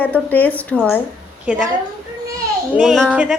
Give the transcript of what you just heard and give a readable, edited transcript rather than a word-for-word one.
এত টেস্ট হয়। খেয়ে দেখো। নেই, খেয়ে দেখো।